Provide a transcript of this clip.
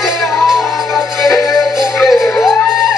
Que haga que tú quieras.